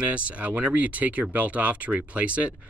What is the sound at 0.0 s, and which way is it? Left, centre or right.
Speech, right.